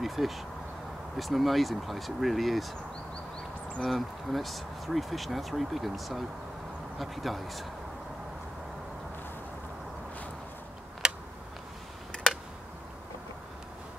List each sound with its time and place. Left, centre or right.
0.0 s speech: centre
3.8 s speech: centre
11.0 s tick: centre
12.1 s tick: centre